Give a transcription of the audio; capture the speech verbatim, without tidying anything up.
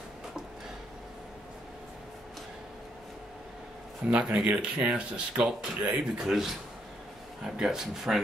I'm not gonna get a chance to sculpt today because I've got some friends.